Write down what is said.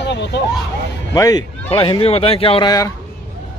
भाई थोड़ा हिंदी में बताएं क्या हो रहा है यार।